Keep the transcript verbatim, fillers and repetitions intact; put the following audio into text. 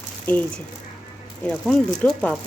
এই যে এরকম দুটো পাঁপড়।